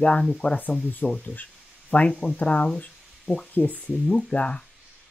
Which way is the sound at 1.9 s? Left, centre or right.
Left.